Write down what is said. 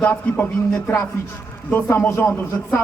Podatki powinny trafić do samorządów, że